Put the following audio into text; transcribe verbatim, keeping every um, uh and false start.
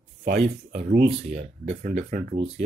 five rules here, different different rules here.